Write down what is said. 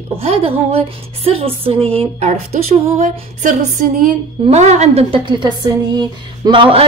وهذا هو سر الصينيين. عرفتوا شو هو سر الصينيين؟ ما عندهم تكلفة الصينيين، ما.